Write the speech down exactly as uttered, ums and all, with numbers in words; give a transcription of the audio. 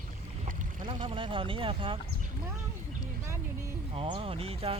มานั่งทำอะไรแถวนี้อะครับ ไม่บ้านอยู่นี่ อ๋อ ดีจัง